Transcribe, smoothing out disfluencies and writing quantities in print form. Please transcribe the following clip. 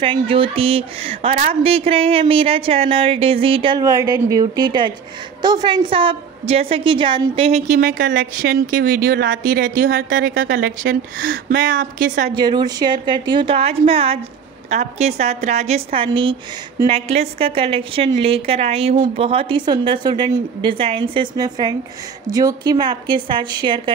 Friend ज्योति और आप देख रहे हैं मेरा channel digital world and beauty touch. तो फ्रेंड्स, आप जैसा कि जानते हैं कि मैं कलेक्शन के वीडियो लाती रहती हूँ, हर तरह का कलेक्शन मैं आपके साथ ज़रूर शेयर करती हूँ। तो आज मैं आपके साथ राजस्थानी नेकलेस का कलेक्शन लेकर आई हूँ। बहुत ही सुंदर सुंदर डिज़ाइन से इसमें फ्रेंड, जो कि मैं आपके साथ शेयर कर।